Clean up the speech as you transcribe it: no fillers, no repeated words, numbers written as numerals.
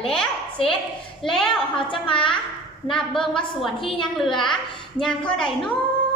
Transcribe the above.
ແລ້ວ ເສັດແລ້ວ ເຮົາຈະມານັບເບິ່ງວ່າສ່ວນທີ່ຍັງເຫຼືອຍັງເທົ່າໃດເນາ